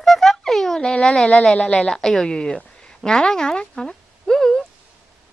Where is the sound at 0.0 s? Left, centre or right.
Centre.